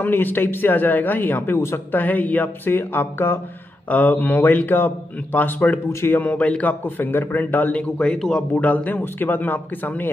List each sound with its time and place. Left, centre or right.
0.0 s speech: left
5.9 s speech: left
6.1 s speech: centre